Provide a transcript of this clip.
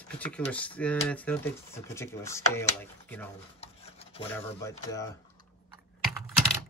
Particular, I don't think it's a particular scale, like, you know, whatever, but.